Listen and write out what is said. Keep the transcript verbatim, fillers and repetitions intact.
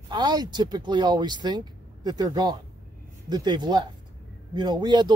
I typically always think that they're gone, that they've left. You know, we had those.